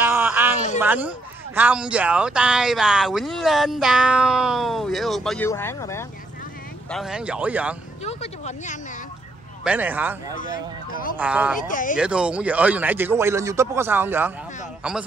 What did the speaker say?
Cho ăn bánh không vỗ tay và quýnh lên đầu. Dễ thương. Bao nhiêu tháng rồi bé? Dạ 6 tháng. 6 tháng giỏi vậy. Trước có chụp hình với anh nè. Bé này hả? À, dễ thương quá vậy. Ơi, hồi nãy chị có quay lên YouTube có sao không vậy? Không có.